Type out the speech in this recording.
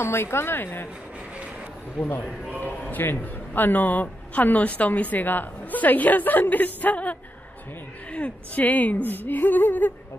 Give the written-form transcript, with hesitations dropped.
あんま行かないね。ここない。チェンジ。反応したお店が下着屋さんでした。チェンジ。チェンジ。